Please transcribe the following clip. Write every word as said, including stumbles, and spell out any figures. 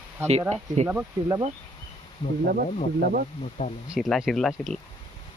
थांब जरा, शिरला बघ, शिरला बघ, शिरला बघ, शिरला बघ. मोठा. शिरला, शिरला, शिरला.